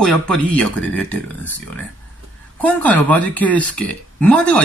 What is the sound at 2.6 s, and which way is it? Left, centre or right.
Speech, centre.